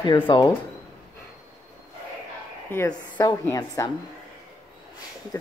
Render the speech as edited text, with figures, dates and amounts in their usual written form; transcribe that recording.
Years old. He is so handsome. He's a